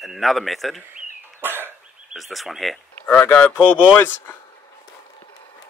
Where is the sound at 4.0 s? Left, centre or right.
Left.